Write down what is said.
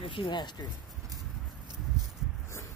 Mastery.